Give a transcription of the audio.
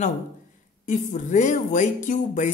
Now, if ray YQ